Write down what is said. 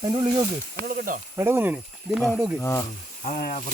അതിന്റെ ഉള്ളിൽ നോക്ക്. അവിടെ കുഞ്ഞുണ്ണി, ഇതിന്റെ അങ്ങോട്ട് നോക്ക്.